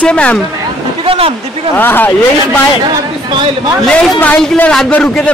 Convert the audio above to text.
Ma'am, Deepika ma'am, Deepika. हाँ, ये smile के लिए रात भर रुके थे।